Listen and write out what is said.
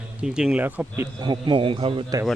จริงๆแล้วเขาปิด6 โมงครับ แต่วัน